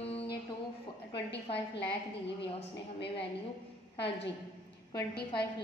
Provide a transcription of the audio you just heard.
ये 25 लाख दी हुई है उसने हमें वैल्यू, हाँ जी, 25।